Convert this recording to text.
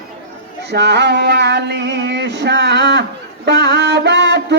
Shah Ali Shah Baba.